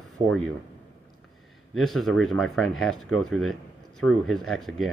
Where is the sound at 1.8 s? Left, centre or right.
Centre.